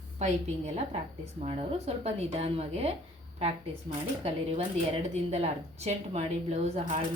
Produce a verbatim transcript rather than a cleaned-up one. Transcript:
Piping ಎಲ್ಲ practice ಮಾಡೋರು ಸ್ವಲ್ಪ ನಿಧಾನವಾಗೇ ಪ್ರಾಕ್ಟೀಸ್ ಮಾಡಿ ಕಲೀರಿ. ಒಂದು ಎರಡು ದಿನದಲ್ಲಿ ಅರ್ಜೆಂಟ್ ಮಾಡಿ ಬ್ಲೌಸ್ ಹಾಳು.